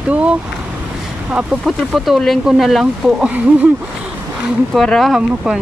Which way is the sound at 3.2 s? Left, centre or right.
Centre.